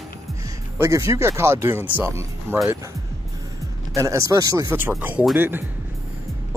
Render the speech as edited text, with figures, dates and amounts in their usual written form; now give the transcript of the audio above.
Like, if you get caught doing something, right? And especially if it's recorded,